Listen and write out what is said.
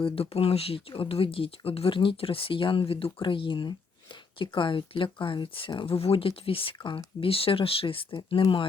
Допоможіть, одведіть, одверніть росіян від України. Тікають, лякаються, виводять війська. Більше рашисти немає.